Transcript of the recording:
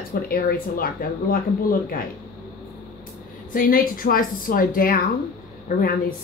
That's what Aries are like. They're like a bullet gate. So you need to try to slow down around this.